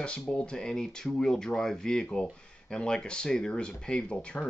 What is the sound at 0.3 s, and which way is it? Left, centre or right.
Speech, centre.